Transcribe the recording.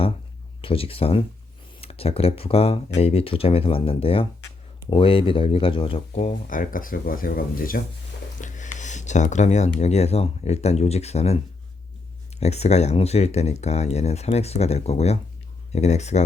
두 직선. 자, 그래프가 AB 두 점에서 만난대요. OAB 넓이가 주어졌고 R 값을 구하세요가 문제죠. 자, 그러면 여기에서 일단 요 직선은 x가 양수일 때니까 얘는 3x가 될 거고요. 여기는 x가